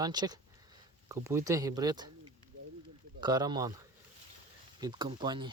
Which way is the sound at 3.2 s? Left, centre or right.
Centre.